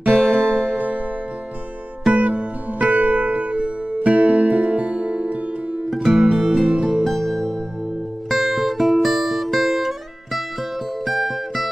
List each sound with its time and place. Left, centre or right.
0.0 s music: right
2.0 s music: right; by 11.7 s centre